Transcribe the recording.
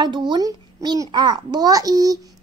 عضو من أعضاء.